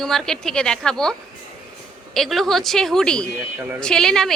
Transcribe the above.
Market থেকে দেখাবো। এগুলো হচ্ছে হুডি, ছেলে না মেয়ে?